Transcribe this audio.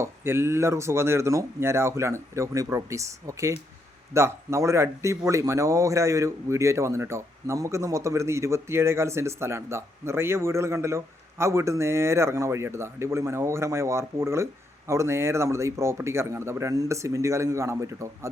എല്ലാവർക്കും സുഖം കരുതുന്നു. ഞാൻ രാഹുലാണ്, രോഹിണി പ്രോപ്പർട്ടീസ്. ഓക്കെ, ഇതാ നമ്മളൊരു അടിപൊളി മനോഹരമായ ഒരു വീഡിയോ ആയിട്ട് വന്നിട്ട് കേട്ടോ. നമുക്കിന്ന് മൊത്തം വരുന്നത് 27.25 സെൻറ്റ് സ്ഥലമാണ്. ഇതാ നിറയെ വീടുകൾ കണ്ടല്ലോ. ആ വീട്ടിൽ നേരെ ഇറങ്ങണ വഴിയായിട്ട് ഇതാ അടിപൊളി മനോഹരമായ വാർപ്പ് വീടുകൾ. അവിടെ നേരെ നമ്മൾ ഈ പ്രോപ്പർട്ടിക്ക് ഇറങ്ങുന്നത്. അപ്പോൾ രണ്ട് സിമെൻറ്റ് കാലങ്ങൾ കാണാൻ പറ്റും കേട്ടോ.